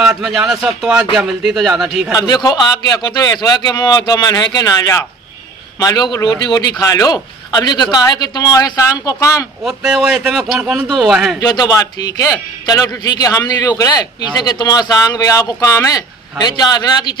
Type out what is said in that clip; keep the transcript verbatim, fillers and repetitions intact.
रात में जाना सब तो आज्ञा मिलती तो ज्यादा ठीक है। अब देखो आज्ञा को तो ऐसा है कि मोह तो मन है कि ना जाओ, मान लो रोटी वोटी खा लो। अब लेके कहा है कि तुम्हारे शाम को काम होते वो इतने में कौन कौन दो हैं। जो तो बात ठीक है, चलो तो ठीक है, हम नहीं रोक रहे इसे कि तुम्हारा सांग ब्याह को काम है। हाँ। चार की।